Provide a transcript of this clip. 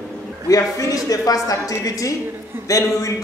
We have finished the first activity, then we will